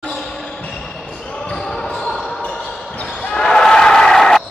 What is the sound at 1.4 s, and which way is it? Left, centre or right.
Basketball bounce, centre.